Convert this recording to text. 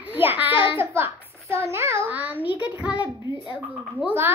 Yeah, so it's a fox. So now you could call it wolf.